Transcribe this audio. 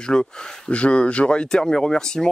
Je réitère mes remerciements.